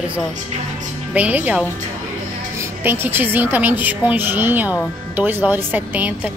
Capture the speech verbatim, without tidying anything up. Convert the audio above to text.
Ó. Bem legal. Tem kitzinho também de esponjinha, ó, dois dólares e setenta.